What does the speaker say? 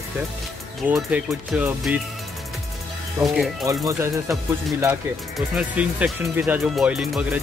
थे, वो थे कुछ 20। तो ऑलमोस्ट ऐसे सब कुछ मिला के, उसमें स्ट्रिंग सेक्शन भी था जो वॉयलिन वगैरह।